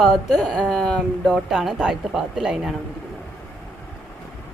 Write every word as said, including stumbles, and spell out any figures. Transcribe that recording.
ഭാഗത്ത് ഡോട്ടാണ്, താഴത്തെ ഭാഗത്ത് ലൈനാണ് വന്നിരിക്കുന്നത്.